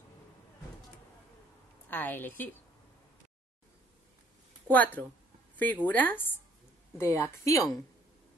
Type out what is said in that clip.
A elegir. 4. Figuras de acción.